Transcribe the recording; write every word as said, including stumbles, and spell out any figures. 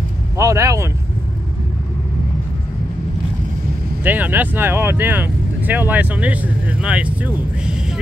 Oh, that one. Damn, that's not all damn. The tail lights on this is, is nice too.